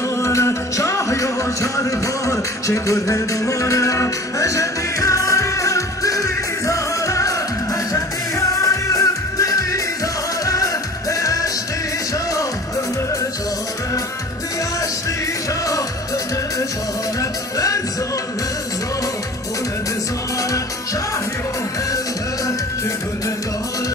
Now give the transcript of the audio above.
Şahyo çarpar çekur.